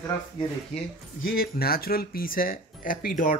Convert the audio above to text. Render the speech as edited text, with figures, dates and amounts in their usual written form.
तरफ ये देखिए, ये एक नेचुरल पीस है एपीडॉट।